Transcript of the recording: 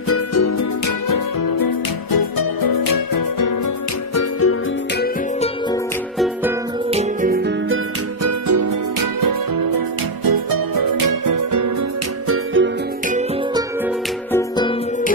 (no speech)